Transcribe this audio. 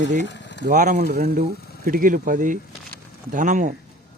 ద్వారములు 2, కిటికీలు 10, ధనము.